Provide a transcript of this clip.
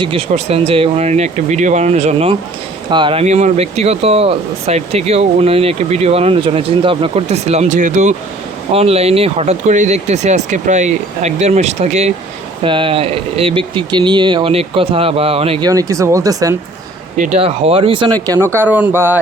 জিজ্ঞেস করছেন যে ওনার নিয়ে একটা ভিডিও বানানোর জন্য। আর আমি আমার ব্যক্তিগত সাইট থেকেও ওনার নিয়ে একটা ভিডিও বানানোর জন্য চিন্তা ভাবনা করতেছিলাম, যেহেতু অনলাইনে হঠাৎ করেই দেখতেছি আজকে প্রায় 1-1.5 মাস থেকে এই ব্যক্তিকে নিয়ে অনেক কথা বা অনেকে অনেক কিছু বলতেছেন। এটা হওয়ার পিছনে কেন কারণ বা